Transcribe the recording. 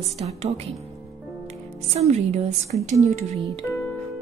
Start talking. Some readers continue to read.